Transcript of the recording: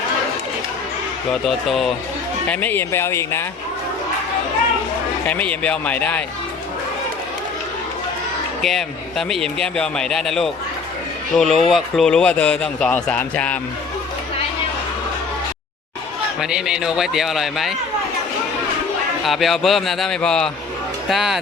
ตัวโตโตใครไม่อิ่มไปเอาอีกนะ ใครไม่อิ่มไปเอาใหม่ได้ แก้มถ้าไม่อิ่มแก้มไปเอาใหม่ได้นะลูก ครูรู้ว่าเธอต้องสองสามชาม วันนี้เมนูก๋วยเตี๋ยวอร่อยไหมไปเอาเพิ่มนะถ้าไม่พอ ถ้า